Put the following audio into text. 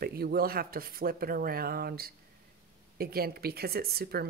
But you will have to flip it around again because it's super